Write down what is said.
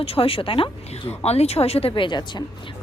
600, তাই না? অনলি 600-তে পেয়ে যাচ্ছেন।